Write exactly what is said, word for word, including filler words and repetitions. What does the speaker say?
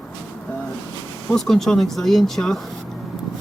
E, Po skończonych zajęciach.